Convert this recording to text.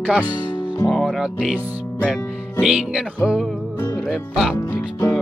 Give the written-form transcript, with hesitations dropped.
Kassparadismen, ingen hör en fattigs bön.